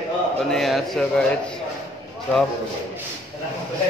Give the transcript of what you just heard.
अनि यहाँ छ गाइस सब।